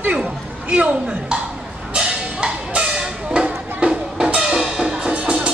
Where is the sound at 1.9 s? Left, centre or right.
Centre.